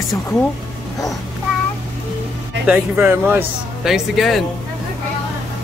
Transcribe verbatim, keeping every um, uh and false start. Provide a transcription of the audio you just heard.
So cool. Thank you very much. Thanks again.